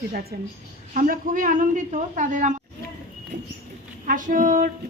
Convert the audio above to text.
আছেন। আমরা খুবই আনন্দিত তাদের আসর।